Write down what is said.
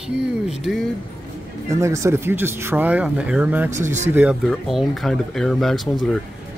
Huge, dude. And like I said, if you just try on the Air Maxes, you see they have their own kind of Air Max ones that are